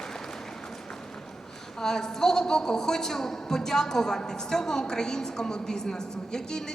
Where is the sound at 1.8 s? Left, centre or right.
Centre.